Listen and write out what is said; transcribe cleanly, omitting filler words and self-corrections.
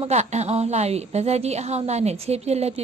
မကအံ့ဩလှ၍ ပါးစပ်ကြီးအဟောင်းသားနှင့် ခြေပစ်လက်ပစ်။